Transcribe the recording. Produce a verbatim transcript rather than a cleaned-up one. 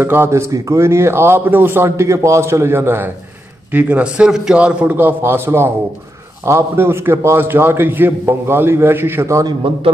ज़कात इसकी कोई नहीं है। आपने उस आंटी के पास चले जाना है, ठीक है ना, सिर्फ चार फुट का फासला हो, आपने उसके पास जाके ये बंगाली वहशी शैतानी मंत्र।